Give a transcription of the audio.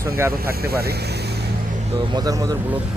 সঙ্গে আরও থাকতে পারি। তো মজার মজার ব্লগ।